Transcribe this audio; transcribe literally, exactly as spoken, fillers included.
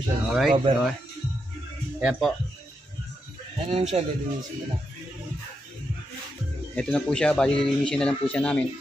Alright. Cover. Alright. Ayan po. Ano lang siya, lilinisin na lang. Ito na po siya. Bali, lilinisin na lang po siya namin.